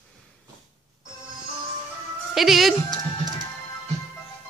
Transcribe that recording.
Hey, dude.